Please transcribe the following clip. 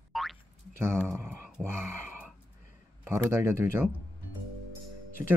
자, 와, 바로 달려들죠? 실제로.